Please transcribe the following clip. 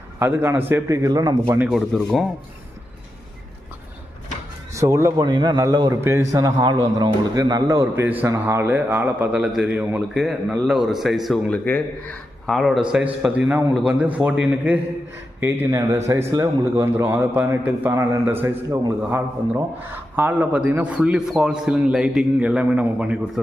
அதுக்கான சேஃப்டி கிரில்லும் நம்ம பண்ணி கொடுத்துருக்கோம். ஸோ உள்ளே போனீங்கன்னா நல்ல ஒரு பெருசான ஹால் வந்துடும் உங்களுக்கு. நல்ல ஒரு பெருசான ஹாலு. ஹாலை பார்த்தாலே தெரியும் உங்களுக்கு. நல்ல ஒரு சைஸு உங்களுக்கு. ஹாலோட சைஸ் பார்த்தீங்கன்னா உங்களுக்கு வந்து 14க்கு 18 என்ற சைஸில் உங்களுக்கு வந்துடும். அது 18க்கு 14 என்ற சைஸில் உங்களுக்கு ஹால் வந்துடும். ஹாலில் பார்த்தீங்கன்னா fully fall ceiling lighting எல்லாமே நம்ம பண்ணி கொடுத்துருக்கோம்.